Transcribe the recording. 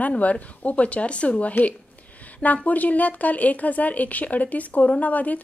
रुग्णांवर उपचार सुरू आहे. नागपूर जिल्ह्यात काल 1138 कोरोनाबाधित.